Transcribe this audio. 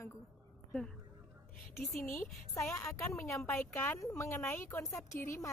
Di sini saya akan menyampaikan mengenai konsep diri.